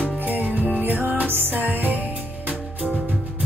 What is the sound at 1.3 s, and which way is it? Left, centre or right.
Music, right.